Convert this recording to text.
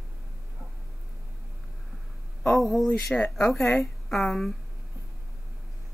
Oh, holy shit. Okay.